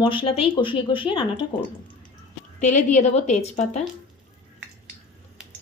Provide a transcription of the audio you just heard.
মশলাতেই কষিয়ে কষিয়ে রান্নাটা করব। তেলে দিয়ে দেবো তেজপাতা।